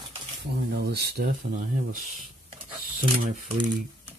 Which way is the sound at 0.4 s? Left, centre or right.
Right.